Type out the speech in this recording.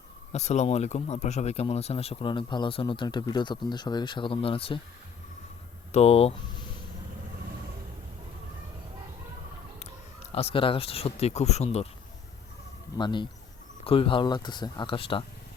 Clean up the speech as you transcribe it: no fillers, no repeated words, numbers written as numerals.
আসসালামু আলাইকুম, আপনারা সবাই কেমন আছেন? আশা করি অনেক ভালো আছেন। নতুন একটা ভিডিওতে আপনাদের সবাইকে স্বাগতম জানাচ্ছি। তো আজকের আকাশটা সত্যি খুব সুন্দর, মানে খুবই ভালো লাগতেছে আকাশটা।